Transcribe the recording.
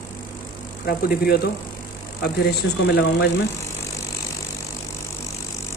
अगर आपको दिख रही हो तो। अब रेजिस्टेंस को मैं लगाऊंगा इसमें।